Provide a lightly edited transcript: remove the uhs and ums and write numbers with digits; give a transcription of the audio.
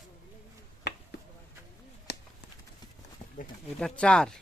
দেখেন। এটা 4।